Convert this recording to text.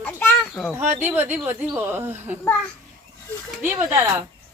হ্যাঁ, দিব দিব দিব দিব, দাঁড়াও।